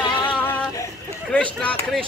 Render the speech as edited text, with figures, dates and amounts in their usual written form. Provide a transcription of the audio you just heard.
Krishna Krishna.